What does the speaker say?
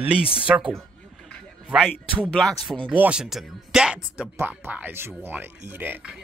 Lee Circle, right 2 blocks from Washington. That's the Popeyes you want to eat at.